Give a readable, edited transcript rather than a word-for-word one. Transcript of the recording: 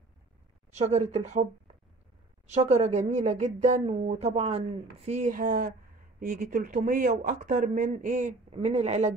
شجرة الحب، شجرة جميلة جدا، وطبعا فيها يجي 300 وأكتر من إيه من العلاج.